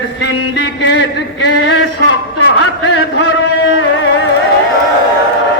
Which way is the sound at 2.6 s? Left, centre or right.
Left.